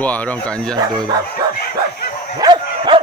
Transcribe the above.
Wah, urang kanjah tu.